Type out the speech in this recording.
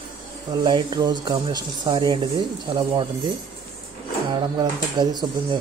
Light rose combination sorry అండి, ఇది చాలా బాగుంటుంది. మేడం గారు అంతా గది శుభ్రం.